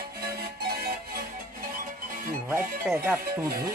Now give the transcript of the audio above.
Que vai pegar tudo, viu?